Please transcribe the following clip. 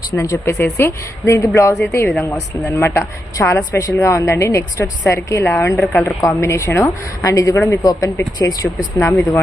వచ్చిందని చెప్పేసి. దీనికి బ్లౌజ్ అయితే ఈ విధంగా వస్తుంది అనమాట. చాలా స్పెషల్ గా ఉందండి. నెక్స్ట్ వచ్చేసరికి lavender colour combination. And ఇది కూడా మీకు ఓపెన్ పిక్ చేసి చూపిస్తున్నాము. ఇదిగోండి.